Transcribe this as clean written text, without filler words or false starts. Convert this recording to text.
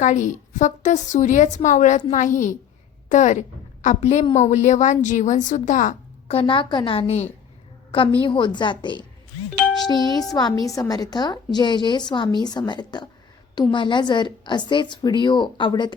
काळी फक्त सूर्यच मावळत नाही, तर आपले मौल्यवान जीवनसुद्धा कणाकणाने कमी होत जाते. श्री स्वामी समर्थ. जय जय स्वामी समर्थ. तुम्हाला जर असेच व्हिडिओ आवडत